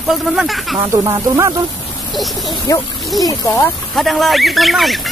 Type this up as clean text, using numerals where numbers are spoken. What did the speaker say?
Teman-teman. Mantul, mantul, mantul. Yuk, kita hadang lagi teman-teman.